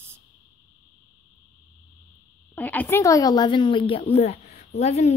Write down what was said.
I think like 11